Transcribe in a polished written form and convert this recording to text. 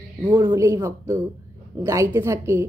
ভোর হলেই ভক্ত গাইতে থাকে।